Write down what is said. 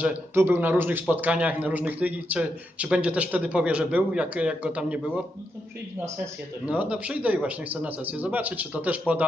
Że tu był na różnych spotkaniach, na różnych tych i czy będzie też wtedy powie, że był, jak go tam nie było? No to przyjdź na sesję. To No przyjdę i właśnie chcę na sesję zobaczyć, czy to też poda.